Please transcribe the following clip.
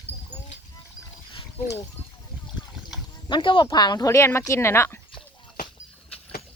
ปู มันก็บ่ผ่าหมากถั่วเลียนมากินน่ะเนาะ